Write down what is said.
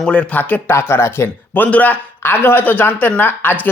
আঙুলের ফাঁকে টাকা রাখেন। বন্ধুরা, আগে হয়তো জানতেন না, আজকে।